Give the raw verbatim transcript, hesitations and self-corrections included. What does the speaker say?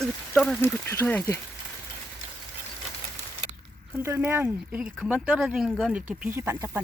떨어진 거 주워야지. 흔들면 이렇게 금방 떨어지는 건 이렇게 빛이 반짝반짝.